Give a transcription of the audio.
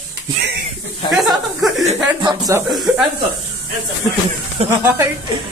Hands up. Hands up. Hands up.